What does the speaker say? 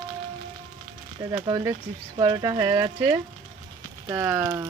তো দেখো আমাদের চিপস পরোটা হয়ে গেছে। তা।